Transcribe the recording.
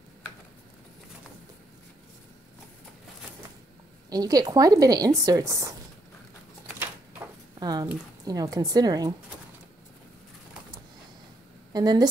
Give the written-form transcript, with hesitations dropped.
And you get quite a bit of inserts, you know, considering. And then this